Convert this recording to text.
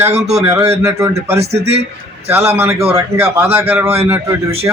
త్యాగంతో నెరవేరినటువంటి పరిస్థితి చాలా మనకి ఒక రకంగా బాధాకరమైనటువంటి విషయం.